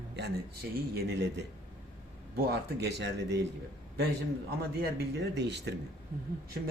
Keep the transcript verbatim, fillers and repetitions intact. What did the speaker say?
Yani şeyi yeniledi. Bu artık geçerli değil gibi. Ben şimdi ama diğer bilgileri değiştirmiyor. Şimdi.